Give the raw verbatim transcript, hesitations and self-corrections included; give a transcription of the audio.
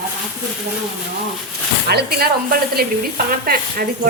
காசு கொடுத்து தானே வாங்குறோம். அழுத்தினா ரொம்ப அழுத்தல, இப்படி இப்படி பார்த்தேன் அதுக்கு.